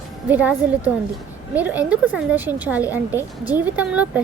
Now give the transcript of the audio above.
విరాజిల్లుతోంది. మీరు ఎందుకు సందర్శించాలి అంటే జీవితంలో.